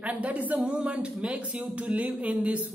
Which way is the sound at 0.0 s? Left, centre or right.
Right.